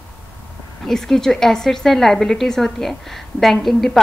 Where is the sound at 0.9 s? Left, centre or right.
Centre.